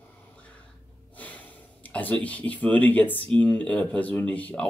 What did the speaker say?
Also ich würde jetzt ihn persönlich auch